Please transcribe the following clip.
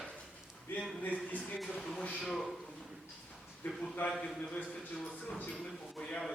Він не здійснився, тому що депутатів не вистачило сил, чи вони побоялися.